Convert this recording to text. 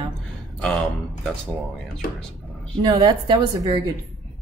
That's the long answer, I suppose. No, that was a very good.